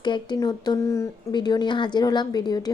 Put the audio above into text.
একটি নতুন ভিডিও নিয়ে হাজির হলাম। ভিডিওটি